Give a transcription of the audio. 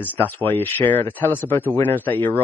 That's why you shared it. Tell us about the winners that you rode.